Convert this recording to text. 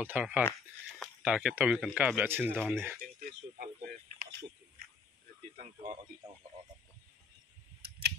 Thar khan target tawmin kan kap leh chhin dawn a ni.